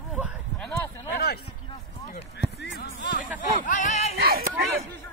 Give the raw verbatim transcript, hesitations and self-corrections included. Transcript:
É nóis, é nóis. É nóis. Ai, ai, ai.